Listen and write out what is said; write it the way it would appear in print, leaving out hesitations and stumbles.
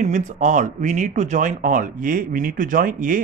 Means all. We need to join all. A, we need to join A.